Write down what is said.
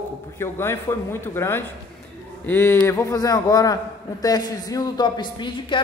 Porque o ganho foi muito grande. E vou fazer agora um testezinho do Top Speed. Quero